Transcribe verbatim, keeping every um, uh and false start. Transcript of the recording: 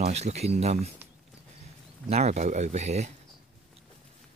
Nice looking um, narrowboat over here.